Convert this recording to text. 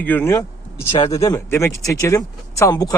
Görünüyor? İçeride değil mi? Demek ki tekerim tam bu kadar.